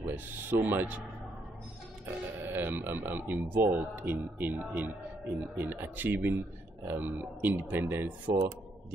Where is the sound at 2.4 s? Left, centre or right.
Right.